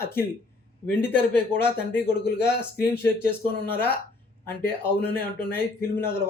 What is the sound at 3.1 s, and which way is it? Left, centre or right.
Speech, right.